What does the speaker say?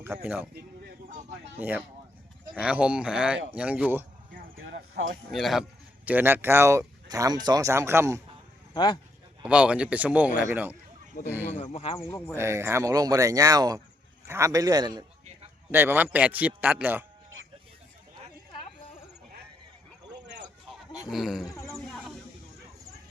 ครับพี่น้อง นี่ครับ หาหมหาหยังอยู่ นี่แหละครับ เจอนักข่าวถามสองสามคำ ฮะ เว้ากันอยู่เป็นชั่วโมงแล้วพี่น้อง บ่ต้องห่วงเลยมาหาหมองลงบ่ได้ เออหาหมองลงบ่ได้ยาวถามไปเรื่อยนั่นได้ประมาณ8คลิปตัดแล้ว